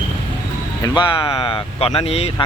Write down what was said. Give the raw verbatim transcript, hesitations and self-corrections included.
เห็นว่าก่อนหน้านี้ทาง